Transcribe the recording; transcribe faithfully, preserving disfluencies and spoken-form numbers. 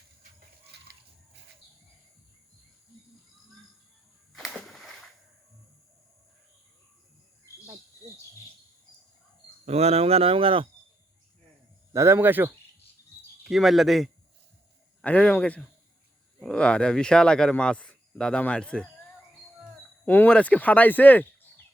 এমন এমন এমন দাদা, এমন আসো। কি মারলা দে, আসো, আমাকে আসো। ও আরে, বিশাল আকারে মাছ দাদা মারছে। উমর আজকে ফাটাইছে।